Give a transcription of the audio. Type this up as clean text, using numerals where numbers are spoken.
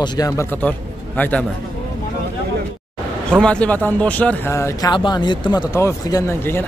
Boshiga ham bir qator aytaman. Hurmatli vatandoshlar, Ka'bani 7 marta tavof qilgandan keyin.